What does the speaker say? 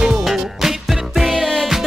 If you feel it.